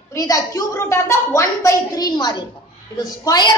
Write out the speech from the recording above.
புரியுதா? கியூப் ரூட்டா இருந்தா 1/3 மாறி இருக்கும். இது ஸ்கொயர்.